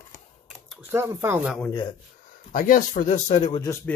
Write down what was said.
We still haven't found that one yet. I guess for this set it would just be